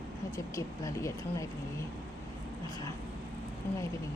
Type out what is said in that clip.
ถ้าเจี๊ยบเก็บรายละเอียดข้างในเป็นอย่างนี้ นะคะ ข้างในเป็นอย่าง